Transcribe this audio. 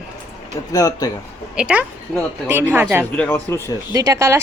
3000 টাকা। এটা 3000 টাকা। 3000। দুইটা কালার ছিল, শেষ। দুইটা কালার।